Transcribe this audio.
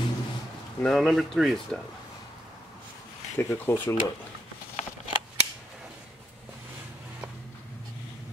Now number 3 is done. Take a closer look.